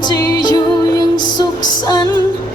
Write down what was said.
จะอยู่อย่างสุขสันต์